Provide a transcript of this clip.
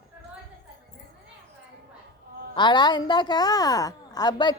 ఆడా ఇందాక అబ్బాయి.